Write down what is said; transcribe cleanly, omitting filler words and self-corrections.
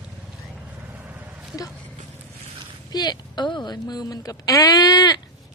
ดู พี่ เออ มือมันกับแอะ